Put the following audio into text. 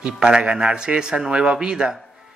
Y para ganarse esa nueva vida,